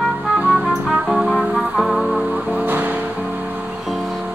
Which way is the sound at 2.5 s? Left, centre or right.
Right.